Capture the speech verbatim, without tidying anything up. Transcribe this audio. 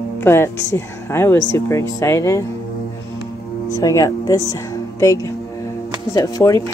But I was super excited. So I got this big, is it forty